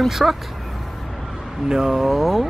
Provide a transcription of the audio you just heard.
Truck? No.